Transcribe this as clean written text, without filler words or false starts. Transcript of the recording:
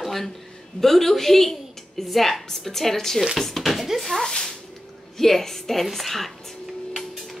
One Voodoo Heat Zapp's potato chips. Is this hot? Yes, that is hot.